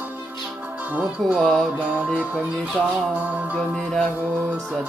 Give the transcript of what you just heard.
On pourra, dans les premiers temps, donner la rousse à